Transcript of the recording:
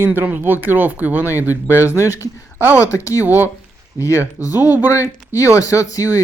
Циліндром з блокіровкою, вони йдуть без знижки. А отакі во є зубри і ось цілий.